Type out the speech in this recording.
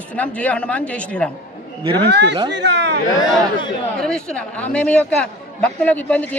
జై హనుమాన్, జై శ్రీరామ్. విరమిస్తున్నాం. మేము యొక్క భక్తులకు ఇబ్బంది.